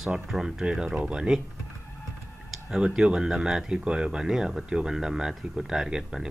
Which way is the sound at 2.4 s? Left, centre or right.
Centre.